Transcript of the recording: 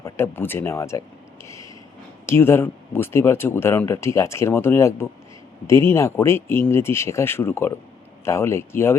ব্যাপারটা বুঝে নেওয়া যাক। কী উদাহরণ বুঝতেই পারছো, উদাহরণটা ঠিক আজকের মতনই রাখবো। দেরি না করে ইংরেজি শেখা শুরু করো, তাহলে কী হবে?